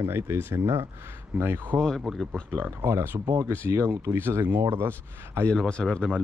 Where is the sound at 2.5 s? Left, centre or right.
Right.